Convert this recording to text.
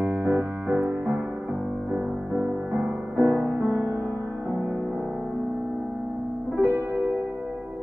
(no speech)